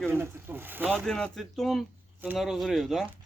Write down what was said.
11 тонн. На 11 тонн, це на розрив, да?